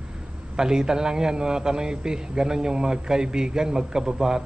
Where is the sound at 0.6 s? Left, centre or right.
Centre.